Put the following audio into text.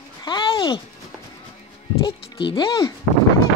Hei! Dyktig, du.